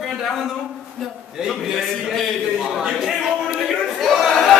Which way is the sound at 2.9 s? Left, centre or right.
Centre.